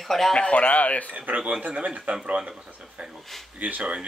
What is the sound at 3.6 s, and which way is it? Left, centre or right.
Speech, right.